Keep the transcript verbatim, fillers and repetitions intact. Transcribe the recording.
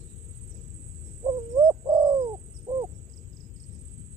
(no speech)